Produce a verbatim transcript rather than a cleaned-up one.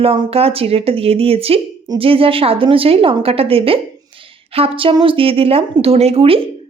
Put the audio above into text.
লঙ্কা চিড়েটা দিয়ে দিয়েছি, যে যা স্বাদ অনুযায়ী লঙ্কাটা দেবে। হাফ চামচ দিয়ে দিলাম ধনে গুঁড়ি।